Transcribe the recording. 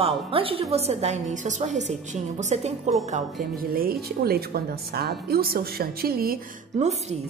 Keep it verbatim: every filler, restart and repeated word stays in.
Antes de você dar início à sua receitinha, você tem que colocar o creme de leite, o leite condensado e o seu chantilly no freezer.